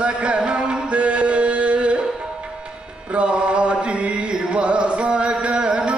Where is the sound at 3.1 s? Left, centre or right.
Right.